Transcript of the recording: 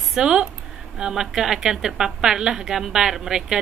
Masuk, maka akan terpaparlah gambar mereka.